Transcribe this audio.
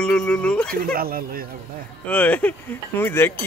লু লু লু। চুল লাল হয়ে যাবে না। ওই মুই দেখ।